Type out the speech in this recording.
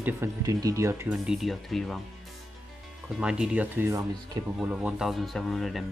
Difference between DDR2 and DDR3 RAM, because my DDR3 RAM is capable of 1700 MB.